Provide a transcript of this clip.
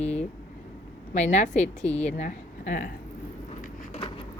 ไหมนาคเศรษฐีนะ